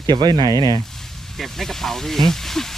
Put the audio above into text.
เก็บไว้ไหนเนี่ย เก็บในกระเป๋าพี่ หึ